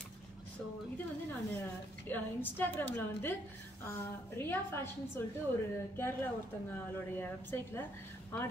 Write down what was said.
So இது வந்து நான் இன்ஸ்டாகிராமில் வந்து ரியா ஃபேஷன் சொல்லிட்டு ஒரு கேரளா ஒருத்தவங்களுடைய வெப்சைட்டில் ஆர்டர்.